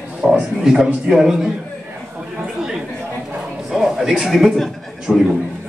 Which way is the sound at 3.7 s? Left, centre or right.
Centre.